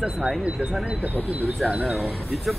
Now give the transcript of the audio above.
4인일 때, 3인일 때 버튼 누르지 않아요. 이쪽.